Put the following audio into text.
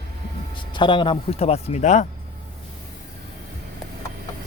차량을 한번 훑어봤습니다.